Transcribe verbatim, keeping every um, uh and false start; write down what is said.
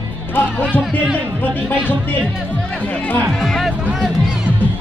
អត់ឈប់ទាញហ្នឹងទីបីឈប់ទាញបាទ។